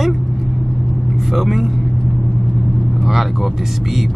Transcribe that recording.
You feel me? I gotta go up this speed.